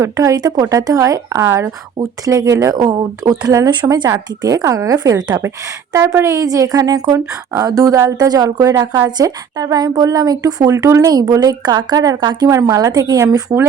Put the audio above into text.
ছোট্ট হাঁড়িতে ফোটাতে হয়, আর উথলে গেলে উথলানোর সময় জাঁতিতে কাকাকে ফেলতে হবে। তারপরে এই যে এখানে এখন দুধ আলতা জল করে রাখা আছে। তারপর আমি বললাম একটু ফুল টুল নেই বলে কাকার আর কাকিমার মালা থেকেই আমি ফুল।